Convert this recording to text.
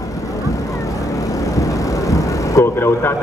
Cu o greutate.